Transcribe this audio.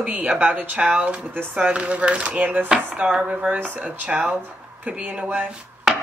Be about a child with the sun reverse and the star reverse. A child could be in the way.